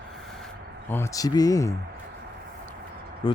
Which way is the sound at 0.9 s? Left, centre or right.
Centre.